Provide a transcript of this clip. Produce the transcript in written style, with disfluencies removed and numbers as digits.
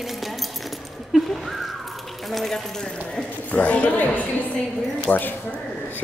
And then we got the bird in there. Right. I was going to say, where's the bird?